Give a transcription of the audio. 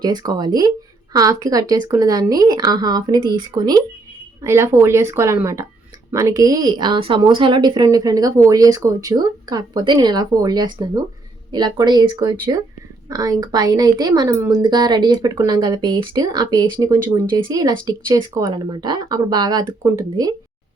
చేసుకోవాలి. హాఫ్కి కట్ చేసుకున్న దాన్ని ఆ హాఫ్ని తీసుకొని ఇలా ఫోల్డ్ చేసుకోవాలన్నమాట. మనకి సమోసాలో డిఫరెంట్ డిఫరెంట్గా ఫోల్డ్ చేసుకోవచ్చు. కాకపోతే నేను ఇలా ఫోల్డ్ చేస్తున్నాను, ఇలా కూడా చేసుకోవచ్చు. ఇంక పైన అయితే మనం ముందుగా రెడీ చేసి పెట్టుకున్నాం కదా పేస్ట్, ఆ పేస్ట్ని కొంచెం ఉంచేసి ఇలా స్టిక్ చేసుకోవాలన్నమాట. అప్పుడు బాగా అతుక్కుంటుంది.